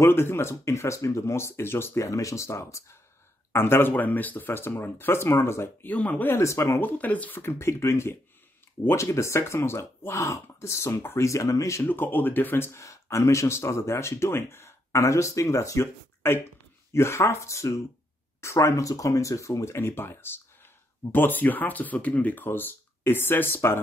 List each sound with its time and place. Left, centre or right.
0.0 s speech: left
5.9 s speech: centre
6.2 s speech: left
6.8 s speech: left
11.9 s speech: left